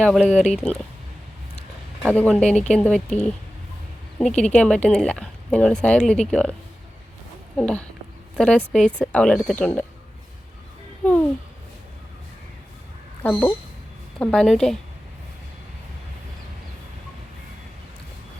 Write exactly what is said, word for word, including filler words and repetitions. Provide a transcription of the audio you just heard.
അവൾ കയറിയിരുന്നു. അതുകൊണ്ട് എനിക്കെന്ത് പറ്റി, എനിക്കിരിക്കാൻ പറ്റുന്നില്ല. ഞാനിവിടെ സൈഡിലിരിക്കുവാണ്. കണ്ടോ, ഇത്ര സ്പേസ് അവളെടുത്തിട്ടുണ്ട്. തമ്പു തമ്പാനൂരേ.